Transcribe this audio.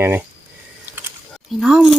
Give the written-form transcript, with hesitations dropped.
นี่ พี่น้อง